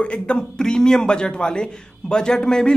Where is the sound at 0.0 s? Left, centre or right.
Left.